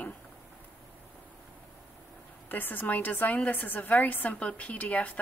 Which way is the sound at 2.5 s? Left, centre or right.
Left.